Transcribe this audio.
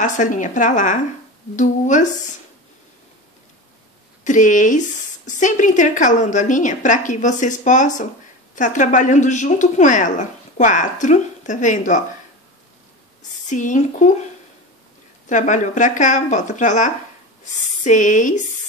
Passa a linha pra lá, duas, três, sempre intercalando a linha pra que vocês possam tá trabalhando junto com ela. 4, tá vendo, ó? 5, trabalhou pra cá, volta pra lá, 6.